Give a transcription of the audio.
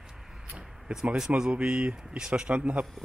Jetzt mache ich es mal so, wie ich es verstanden habe.